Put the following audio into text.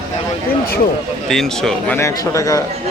300। 300, মানে 100 টাকা।